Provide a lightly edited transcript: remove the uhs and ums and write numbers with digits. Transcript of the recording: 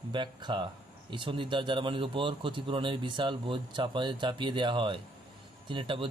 ব্যাখ্যা: এই সন্ধির দ্বারা জার্মানির উপর ক্ষতিপূরণের বিশাল বোঝ চাপিয়ে দেওয়া হয়। তিনেরটা।